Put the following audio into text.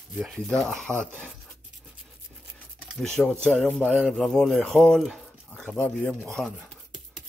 ביחידה אחת. מי שרוצה היום בערב לבוא לאכול, הקבב יהיה מוכן.